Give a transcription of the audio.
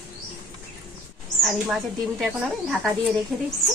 আর এই মাছের ডিমটা এখন আমি ঢাকা দিয়ে রেখে দিচ্ছি।